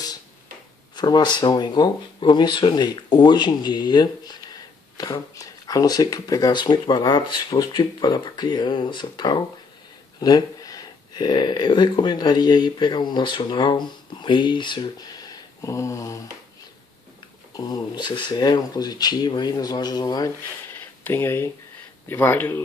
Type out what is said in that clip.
Formação, igual eu mencionei, hoje em dia, tá? A não ser que eu pegasse muito barato, se fosse tipo para dar para criança tal, né? Eu recomendaria aí pegar um Nacional, um Acer, um CCE, um Positivo aí nas lojas online. Tem aí de vários.